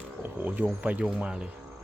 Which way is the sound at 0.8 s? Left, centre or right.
Centre.